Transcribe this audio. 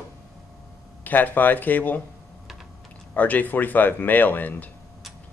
Cat5 cable, RJ45 male end,